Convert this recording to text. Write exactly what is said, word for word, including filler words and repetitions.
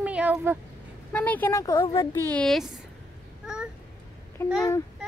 Me over. Mommy, can I go over this? Can I?